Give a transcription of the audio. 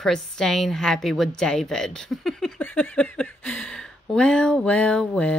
Christine happy with David. Well, well, well.